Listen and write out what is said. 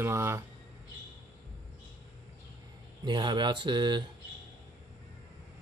吗？你还不要吃？